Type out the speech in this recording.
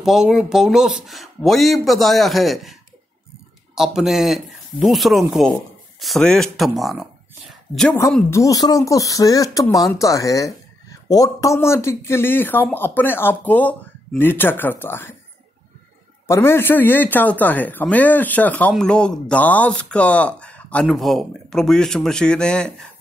पौलुस वही बताया है, अपने दूसरों को श्रेष्ठ मानो। जब हम दूसरों को श्रेष्ठ मानता है, ऑटोमेटिकली हम अपने आप को नीचा करता है। परमेश्वर ये चाहता है हमेशा हम लोग दास का अनुभव में। प्रभु यीशु मसीह ने।